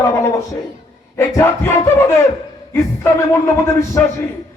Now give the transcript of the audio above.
ভালোবাসে, এই জাতীয়তাবাদের ইসলামী মূল্যবোধে বিশ্বাসী।